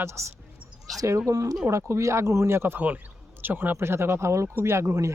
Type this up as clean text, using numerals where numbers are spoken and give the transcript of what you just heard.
কাজ আছে। তো এরকম ওরা খুবই আগ্রহ নিয়ে কথা বলে, যখন আপনার সাথে কথা বলে খুবই আগ্রহ নিয়ে।